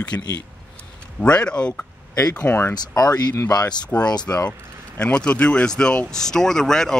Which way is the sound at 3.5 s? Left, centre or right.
Left.